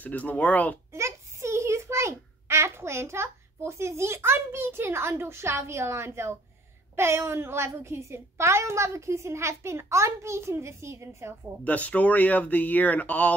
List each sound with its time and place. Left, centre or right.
0.0 s speech: left
0.9 s a child's voice: right
11.6 s speech: left